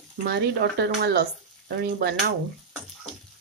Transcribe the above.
મારી ડોટર, હું આ લસણી બનાવું.